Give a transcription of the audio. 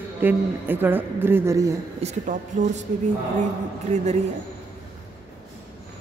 10 एकड़ ग्रीनरी है। इसके टॉप फ्लोर्स पे भी ग्रीनरी है।